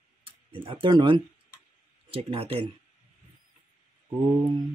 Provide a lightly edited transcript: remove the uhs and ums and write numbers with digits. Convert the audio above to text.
Then after nun, check natin kung